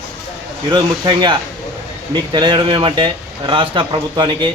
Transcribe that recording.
ఈరోజు ముఖ్యంగా మీకు తెలియజేయడం ఏమంటే, రాష్ట్ర ప్రభుత్వానికి.